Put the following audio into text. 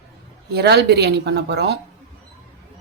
இறால் பிரியாணி பண்ண போகிறோம்.